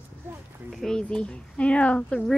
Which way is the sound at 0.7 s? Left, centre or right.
Centre.